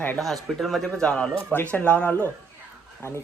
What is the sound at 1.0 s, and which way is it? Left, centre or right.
Speech, centre.